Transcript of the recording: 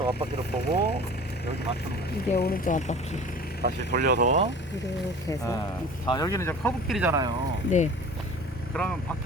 앞바퀴를 보고 여기 맞추는 거예요. 이게 오른쪽 앞바퀴. 다시 돌려서. 이렇게 해서. 예. 자, 여기는 이제 커브길이잖아요. 네. 그러면 바퀴.